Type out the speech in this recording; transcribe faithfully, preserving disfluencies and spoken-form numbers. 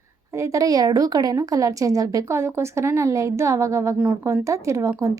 ಅದೇ ಥರ ಎರಡೂ ಕಡೆಯೂ ಕಲರ್ ಚೇಂಜ್ ಆಗಬೇಕು. ಅದಕ್ಕೋಸ್ಕರ ಅಲ್ಲೇ ಇದ್ದು ಅವಾಗವಾಗ ನೋಡ್ಕೊತ ತಿರ್ವಾಕೊಂತ.